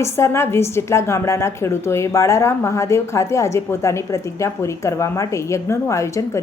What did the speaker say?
વિસ્તારના 20 જેટલા ગામડાના ખેડૂતોએ બાળારામ મહાદેવ ખાતે આજે પોતાની પ્રતિજ્ઞા પૂરી કરવા માટે યજ્ઞનું આયોજન કર્યું.